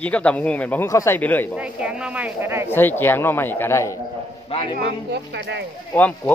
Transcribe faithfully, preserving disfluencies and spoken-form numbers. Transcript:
กินกับตำบักหุ่งแม่นบ่เขาใส่ไปเลยบ่ ใส่แกงหน่อไม้ก็ได้ ใส่แกงหน่อไม้ก็ได้ บ้านนี้เบิ่ง กบก็ได้ อ้อมกบ